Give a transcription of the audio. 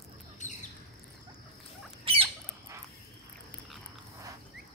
(no speech)